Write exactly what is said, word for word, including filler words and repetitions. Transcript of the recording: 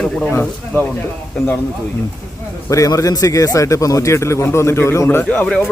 കൂടെ ഉള്ളത് ഇതാ ഉണ്ട്, എന്താണെന്ന് ചോദിക്കാം. ഒരു എമർജൻസി കേസായിട്ട് ഇപ്പോൾ നൂറ്റിയെട്ടിൽ കൊണ്ടുവന്നിട്ട് പോലും ഇവിടെ അവർ.